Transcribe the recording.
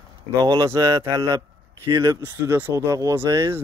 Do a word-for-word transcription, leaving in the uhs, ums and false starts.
Xudo xohlasa, tanlab kelib ustida savdo qilib olsangiz.